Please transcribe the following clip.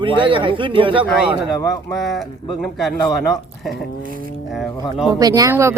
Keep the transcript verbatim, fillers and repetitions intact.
บ่ได้อยากให้ขึ้นเดียวซ้ำ ไอเพิ่นว่ามามาเบิ่งน้ำกันเราอะเนาะ เออพอลอง บ่เป็นหยังบ่